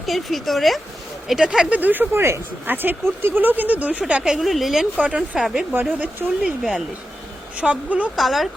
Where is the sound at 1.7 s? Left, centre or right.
Right.